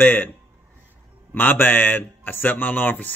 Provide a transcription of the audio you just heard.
Bed. My bad. I set my alarm for